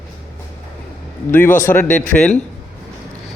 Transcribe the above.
2 বছরের date fail.